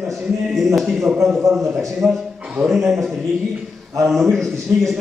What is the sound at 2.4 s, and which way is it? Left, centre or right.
Speech, centre.